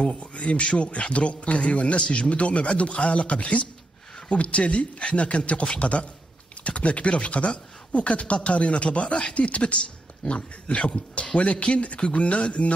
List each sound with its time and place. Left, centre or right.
0.0 s a man's voice: left
11.8 s speech: left